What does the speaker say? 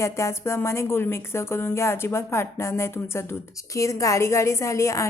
त्याचप्रमाणे गुल मिक्स करून घ्या, अजिबात फाटणार नाही तुमचं दूध. खीर गाडी गाडी झाली.